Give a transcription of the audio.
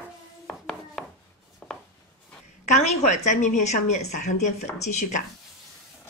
擀了一会儿，在面片上面撒上淀粉，继续擀。